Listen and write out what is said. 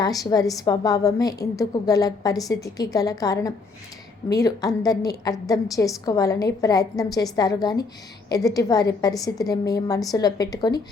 రాశి వారి స్వభావమే ఇందుకు గల పరిస్థితికి గల కారణం. మీరు అందరినీ అర్థం చేసుకోవాలని ప్రయత్నం చేస్తారు, కానీ ఎదుటివారి పరిస్థితిని మీ మనసులో పెట్టుకొని.